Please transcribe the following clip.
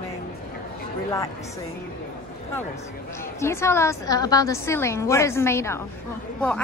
Relaxing colours. Can you tell us about the ceiling? What is made of? Well,